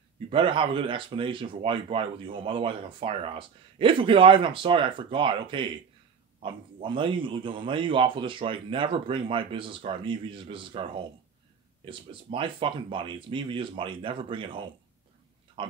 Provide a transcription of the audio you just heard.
You better have a good explanation for why you brought it with you home. Otherwise, I can fire your ass. If okay, Ivan, I'm sorry, I forgot. Okay. I'm letting you off with a strike. Never bring my business card, me VJ's business card home. It's my fucking money. It's me VJ's money. Never bring it home. I'm